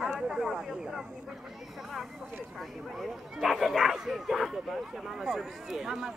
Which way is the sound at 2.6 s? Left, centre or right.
Centre.